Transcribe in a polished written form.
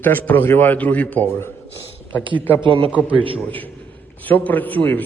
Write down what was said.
Теж прогріває другий поверх. Такий теплонакопичувач. Все працює.